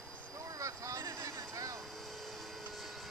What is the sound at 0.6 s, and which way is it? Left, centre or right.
Vehicle, right.